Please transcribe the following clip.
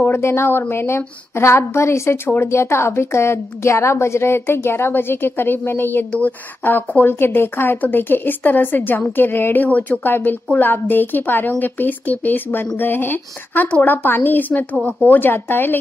छोड़ देना। और मैंने रात भर इसे छोड़ दिया था। अभी 11 बज रहे थे, 11 बजे के करीब मैंने ये दूध खोल के देखा है तो देखिए इस तरह से जम के रेडी हो चुका है। बिल्कुल आप देख ही पा रहे होंगे पीस के पीस बन गए हैं। हाँ, थोड़ा पानी इसमें हो जाता है।